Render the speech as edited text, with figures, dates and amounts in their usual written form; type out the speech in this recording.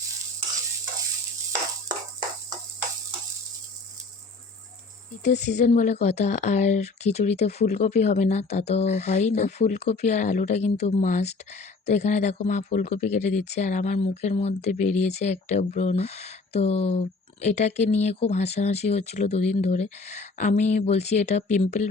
শীতের সিজন বলে কথা, আর খিচুড়িতে ফুলকপি হবে না তা তো হয়ই না। ফুলকপি আর আলুটা কিন্তু মাস্ট। তো এখানে দেখো মা ফুলকপি কেটে দিচ্ছে, আর আমার মুখের মধ্যে বেরিয়েছে একটা ব্রণ। তো এটাকে নিয়ে খুব হাসাহাসি হচ্ছিলো দুদিন ধরে। আমি বলছি এটা পিম্পল।